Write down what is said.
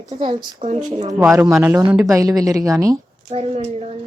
తెలుసుకొనుచున్నాము. వారు మనలో నుండి బయలు వెళ్ళిరి గాని వారు మనలో.